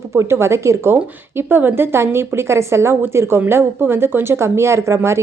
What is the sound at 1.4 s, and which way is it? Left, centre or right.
Speech, right.